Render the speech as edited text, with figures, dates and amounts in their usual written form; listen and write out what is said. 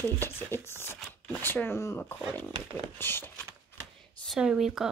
Because it's maximum recording reached. So we've got.